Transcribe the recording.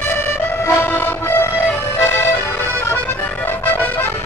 (no speech)